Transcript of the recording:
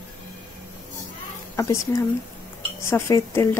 अब इसमें हम सफ़ेद तिल।